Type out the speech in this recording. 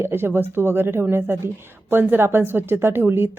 अशा वस्तू वगैरे ठेवण्यासाठी. पण जर आपण स्वच्छता ठेवली.